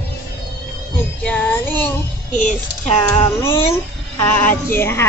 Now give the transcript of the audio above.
Johnny is coming. Haji.